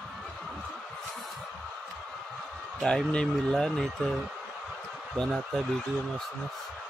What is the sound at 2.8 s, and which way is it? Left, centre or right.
Speech, centre.